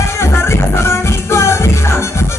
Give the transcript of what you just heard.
Arriba, esa manito arriba.